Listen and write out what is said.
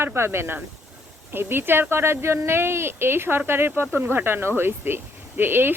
পাবে না। এই বিচার করার জন্যেই এই সরকারের পতন ঘটানো হয়েছে, যে এই।